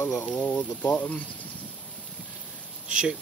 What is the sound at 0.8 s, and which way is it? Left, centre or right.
Speech, left.